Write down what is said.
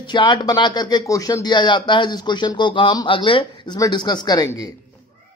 Chart बना करके question दिया जाता है, जिस क्वेश्चन को हम अगले इसमें डिस्कस करेंगे।